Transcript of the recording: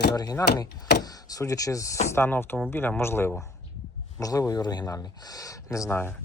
Він оригінальний. Судячи з стану автомобіля, можливо. Можливо, і оригінальний. Не знаю.